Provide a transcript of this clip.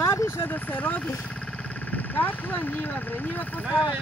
Радиш, а да се родиш. Каква нива, бре? Нива какво става?